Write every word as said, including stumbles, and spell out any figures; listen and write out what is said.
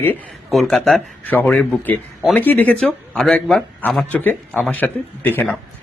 কলকাতা শহরের বুকে। অনেকেই দেখেছো, আরো একবার আমার চোখে আমার সাথে দেখে নাও।